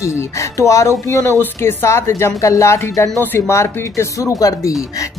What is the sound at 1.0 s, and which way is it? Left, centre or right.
Speech, left.